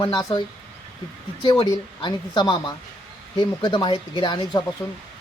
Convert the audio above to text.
म्हणणं असं आहे की तिचे वडील आणि तिचा मामा हे मुकदम आहेत गेल्या अनेक दिवसापासून.